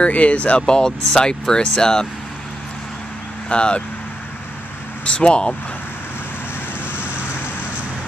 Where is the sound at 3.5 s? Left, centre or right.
Left.